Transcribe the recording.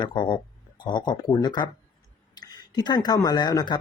ขอขอบคุณนะครับ ที่ท่านเข้ามาแล้วนะครับ